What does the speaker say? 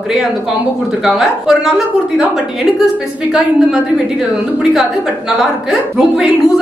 Grey அந்த combo கொடுத்துருக்காங்க. ஒரு நல்ல குர்த்தி தான். பட் எனக்கு ஸ்பெசிஃபிக்கா இந்த மாதிரி மெட்டீரியல் வந்து பிடிக்காது. பட் நல்லா இருக்கு. ரொம்பவே லூஸா.